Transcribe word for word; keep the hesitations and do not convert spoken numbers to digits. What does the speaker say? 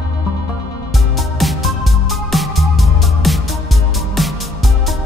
(no speech)